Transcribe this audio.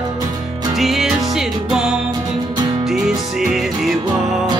Dear city wall, dear city wall.